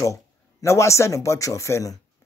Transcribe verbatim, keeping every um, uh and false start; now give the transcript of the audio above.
Na wasɛ ne bɔtrɔfɛ no.